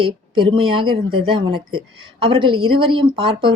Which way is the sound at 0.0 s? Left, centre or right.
Right.